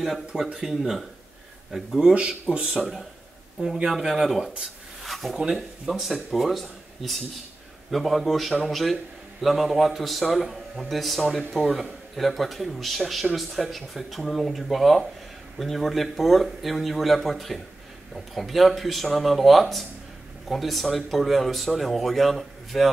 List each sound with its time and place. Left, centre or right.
0.6 s a man's voice: centre
2.1 s speech: right
2.8 s a man's voice: centre
5.0 s zipper: centre
5.5 s a man's voice: centre